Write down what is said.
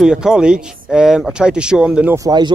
To your colleague, I tried to show him the no-fly zone.